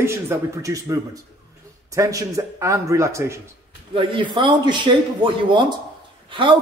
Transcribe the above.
That we produce movement, tensions and relaxations. Like you found your shape of what you want. How